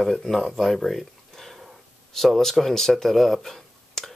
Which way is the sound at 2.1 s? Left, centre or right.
Centre.